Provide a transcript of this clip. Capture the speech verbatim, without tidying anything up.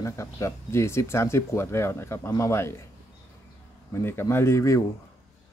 นะครับเกือบยี่สิบสามสิบขวดแล้วนะครับ เอามาไว้ มันนี้ก็มารีวิว